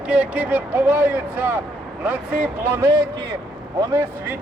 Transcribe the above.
Які відбуваються на цій планеті, вони свідчать.